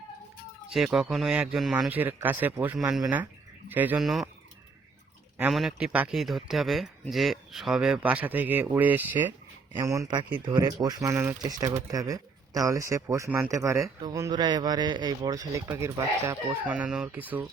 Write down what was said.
সে কখনোই একজন মানুষের কাছে পোষ মানবে না। সেই জন্য এমন একটি পাখি ধরতে হবে যে সবে বাসা থেকে উড়ে এসছে, এমন পাখি ধরে পোষ মানানোর চেষ্টা করতে হবে, তাহলে সে পোষ মানতে পারে। তো বন্ধুরা, এবারে এই বড় শালিক পাখির বাচ্চা পোষ মানানোর কিছু